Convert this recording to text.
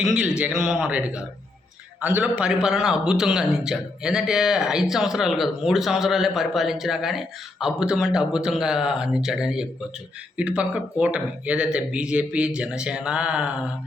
Single Jaganmohan Reddy గారు. అందులో పరిపాలన అద్భుతంగా అందించాడు. ఏంటంటే 5 సంవత్సరాలు కాదు, 3 సంవత్సరాలే పరిపాలించినా కానీ అద్భుతం అంటే అద్భుతంగా అందించాడని చెప్పుకోవచ్చు. ఇటుపక్క కూటమి ఏదైతే బీజేపీ, జనసేన,